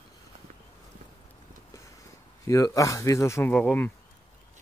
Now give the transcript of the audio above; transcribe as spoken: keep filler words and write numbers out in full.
Hier, ach, weiß auch schon warum.